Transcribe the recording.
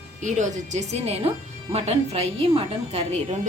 ఈరోజు వచ్చేసి నేను mutton fry, mutton curry రెండు.